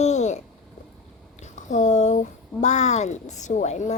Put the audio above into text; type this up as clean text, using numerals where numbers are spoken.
คือบ้านสวยมาก